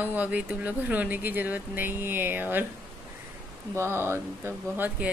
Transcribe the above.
हूँ अभी, तुम लोग को रोने की ज़रूरत नहीं है। और बहुत तो बहुत।